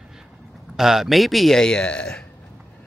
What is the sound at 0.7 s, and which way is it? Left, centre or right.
Speech, centre.